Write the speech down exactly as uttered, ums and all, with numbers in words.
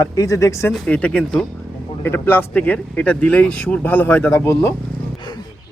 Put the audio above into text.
আর এই যে দেখছেন, এটা কিন্তু এটা প্লাস্টিকের, এটা দিলেই সুর ভালো হয় দাদা বললো।